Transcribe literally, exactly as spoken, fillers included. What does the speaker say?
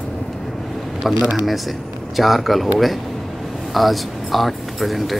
पंद्रह में से चार कल हो गए, आज आठ प्रेजेंटेशन।